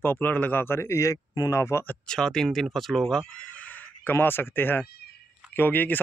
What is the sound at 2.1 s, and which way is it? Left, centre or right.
Speech, centre.